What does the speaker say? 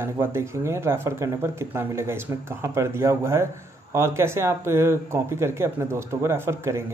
आने के बाद देखेंगे रेफ़र करने पर कितना मिलेगा, इसमें कहाँ पर दिया हुआ है और कैसे आप कॉपी करके अपने दोस्तों को रेफ़र करेंगे।